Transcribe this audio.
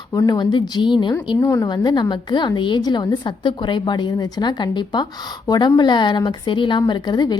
ஒன்று வந்து ஜீனு, இன்னொன்று வந்து நமக்கு அந்த ஏஜில் வந்து சத்து குறைபாடு இருந்துச்சுன்னா கண்டிப்பாக உடம்புல நமக்கு சரியில்லாமல் இருக்கிறது.